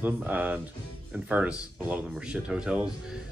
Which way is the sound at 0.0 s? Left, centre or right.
Centre.